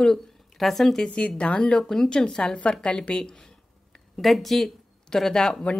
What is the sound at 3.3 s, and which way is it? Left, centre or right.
Speech, centre.